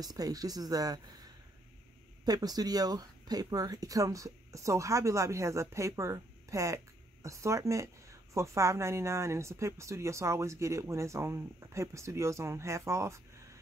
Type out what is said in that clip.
This page. This is a Paper Studio paper. It comes, so Hobby Lobby has a paper pack assortment for $5.99, and it's a Paper Studio, so I always get it when it's on Paper Studio's on half off.